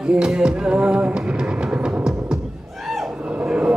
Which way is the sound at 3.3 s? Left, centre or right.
Right.